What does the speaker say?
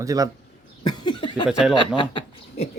มันสิรัด สิไปใช้หลอดเนาะ